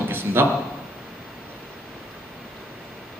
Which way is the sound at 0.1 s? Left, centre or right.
Right.